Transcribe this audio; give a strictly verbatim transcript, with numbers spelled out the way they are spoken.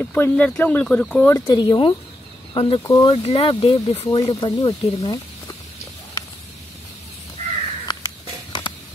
இப்போ இந்த இடத்துல உங்களுக்கு ஒரு கோடு தெரியும். அந்த கோடில் அப்படியே இப்படி ஃபோல்டு பண்ணி ஒட்டிடுங்க.